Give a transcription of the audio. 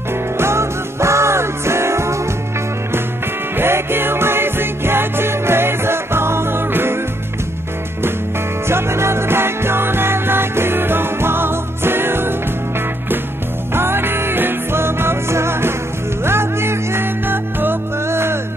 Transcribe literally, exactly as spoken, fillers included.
On the pontoon, making waves and catching rays up on the roof. Jumping out the back door and act like you don't want to. Party in slow motion, out here in the open.